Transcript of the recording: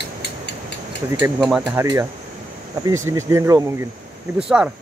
Seperti kayak bunga matahari ya. Tapi ini sejenis dendro mungkin. Ini besar.